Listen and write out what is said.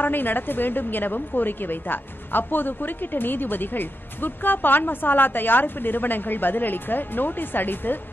நடத்த வேண்டும் எனவும் கோரிக்கை வைத்தார். அப்போது குறுக்கிட்ட நீதிபதிகள் குட்கா பான் மசாலா தயாரிப்பு நிறுவனங்கள் பதிலளிக்க நோட்டீஸ் அளித்து